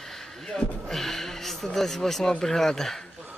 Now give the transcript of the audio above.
128 бригада.